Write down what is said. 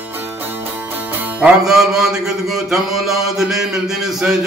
Evdal van digot got temo law dilê min dînî seyca.